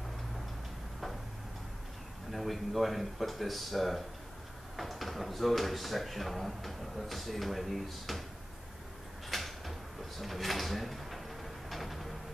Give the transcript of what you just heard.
And then we can go ahead and put this auxiliary section on. But let's see where these, put some of these in.